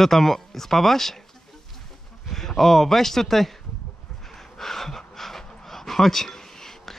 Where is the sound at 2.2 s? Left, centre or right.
Centre.